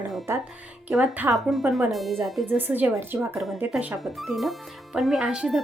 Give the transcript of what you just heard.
बनवतात किंवा थापून पण बनवली जाते, जसं ज्वारीची भाकर बनते तशा पद्धतीनं. पण मी अशी.